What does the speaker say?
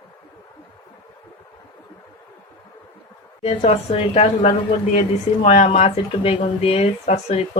চচ্চড়িটা চুলার উপর দিয়ে দিছি, ময়া মাছ একটু বেগুন দিয়ে চচ্চড়ি।